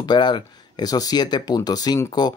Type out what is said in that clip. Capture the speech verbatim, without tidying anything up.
Superar esos siete punto cinco.